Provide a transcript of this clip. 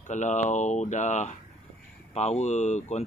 Kalau dah power.